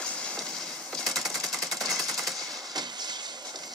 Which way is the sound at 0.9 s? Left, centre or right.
Centre.